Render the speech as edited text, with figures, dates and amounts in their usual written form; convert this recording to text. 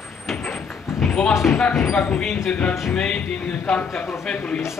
Vom asculta câteva cuvinte, dragii mei, din cartea profetului Isaia.